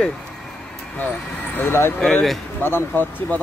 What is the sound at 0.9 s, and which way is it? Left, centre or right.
Speech, left.